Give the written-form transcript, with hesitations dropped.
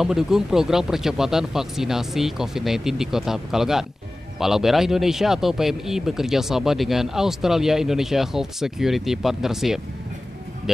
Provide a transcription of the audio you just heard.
Mendukung program percepatan vaksinasi COVID-19 di Kota Pekalongan, Palang Merah Indonesia atau PMI bekerja sama dengan Australia Indonesia Health Security Partnership.